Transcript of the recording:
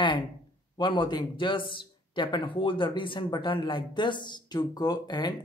And one more thing, just tap and hold the recent button like this to go in.